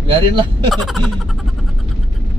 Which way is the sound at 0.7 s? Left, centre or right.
Centre.